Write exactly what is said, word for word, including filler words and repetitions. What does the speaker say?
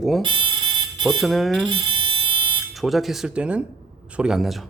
버튼을 조작했을 때는 소리가 안 나죠.